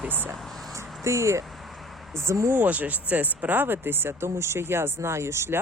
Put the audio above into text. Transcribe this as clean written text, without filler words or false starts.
Ти зможеш це справитися, тому що я знаю шлях.